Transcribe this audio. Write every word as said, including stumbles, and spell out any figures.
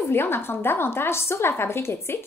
Vous voulez en apprendre davantage sur la Fabrique éthique,